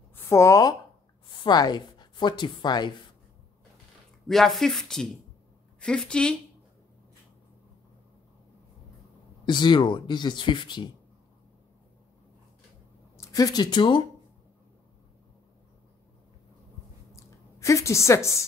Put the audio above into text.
4, 5, 45. We have 50. 50, 0. This is 50. 52, 56.